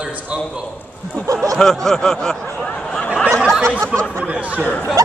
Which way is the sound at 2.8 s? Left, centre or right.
Centre.